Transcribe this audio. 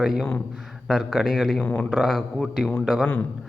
நற்கனிகளையும் ஒன்றாக கூட்டி உண்டவன்.